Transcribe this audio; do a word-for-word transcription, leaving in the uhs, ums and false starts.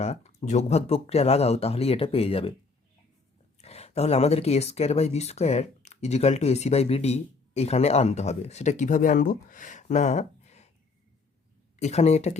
যোগভাগ প্রক্রিয়া লাগাও, তাহলেই এটা পেয়ে যাবে। তাহলে আমাদেরকে A square by B square is equal to A C by B D এখানে আনতে হবে। সেটা কিভাবে আনবো না, এখানে এটাকে।